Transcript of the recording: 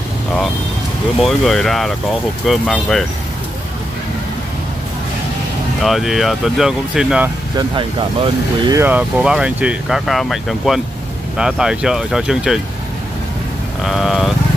Đó, cứ mỗi người ra là có hộp cơm mang về. Rồi thì Tuấn Dương cũng xin chân thành cảm ơn quý cô bác anh chị, các mạnh thường quân đã tài trợ cho chương trình.